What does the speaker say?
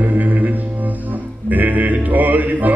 את אויביו.